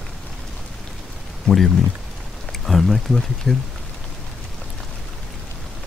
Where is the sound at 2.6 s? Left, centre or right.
Centre.